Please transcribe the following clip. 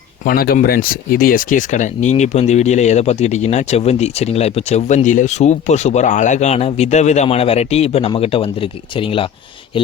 வணக்கம் ஃப்ரெண்ட்ஸ், இது எஸ்கேஎஸ் கடை. நீங்கள் இப்போ இந்த வீடியோவில் எதை பார்த்துக்கிட்டீங்கன்னா செவ்வந்தி, சரிங்களா? இப்போ செவ்வந்தியில் சூப்பர் சூப்பர் அழகான விதவிதமான வெரைட்டி இப்போ நம்மக்கிட்ட வந்திருக்கு, சரிங்களா?